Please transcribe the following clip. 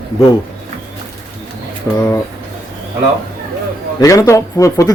বউ। তো হ্যালো, এখানে তো প্রতি।